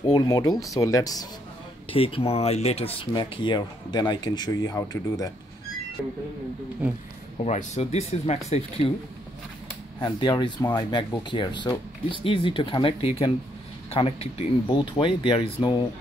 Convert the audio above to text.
Old model, so let's take my latest Mac here, then I can show you how to do that. Alright, so this is MagSafe 2 and there is my MacBook here. So it's easy to connect. You can connect it in both way. There is no